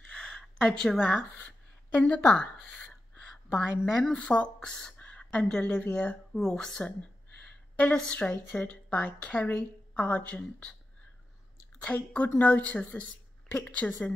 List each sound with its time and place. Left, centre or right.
0.1 s speech: centre
3.5 s a woman's voice: centre
4.1 s a woman's voice: centre
11.8 s a woman's voice: centre